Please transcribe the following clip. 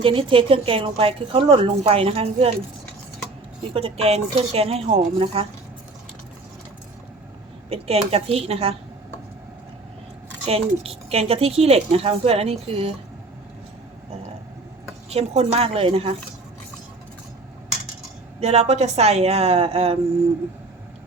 เจนนี่เทเครื่องแกงลงไปคือเขาหล่นลงไปนะคะเพื่อน นี่ก็จะแกงเครื่องแกงให้หอมนะคะ เป็นแกงกะทินะคะ แกงกะทิขี้เหล็กนะคะเพื่อนอันนี้คือ เข้มข้นมากเลยนะคะ เดี๋ยวเราก็จะใส่